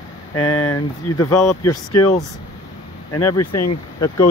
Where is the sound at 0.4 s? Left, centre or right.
Left.